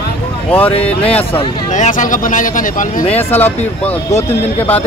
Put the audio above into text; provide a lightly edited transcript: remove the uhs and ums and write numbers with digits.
और नया साल। नया साल कब मनाया जाता है नेपाल में? नया साल अभी 2-3 दिन के बाद।